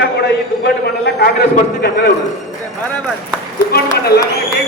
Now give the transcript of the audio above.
కూడా ఈ దుగ్గొండి మండలంలో కాంగ్రెస్ పరిస్థితి అట్లనే ఉన్నది. దుగ్గొండి మండలంలో.